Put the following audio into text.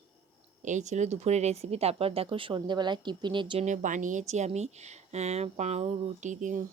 এই ছিল দুপুরের রেসিপি। তারপর দেখো সন্ধেবেলা টিফিনের জন্য বানিয়েছি আমি পাউরুটি।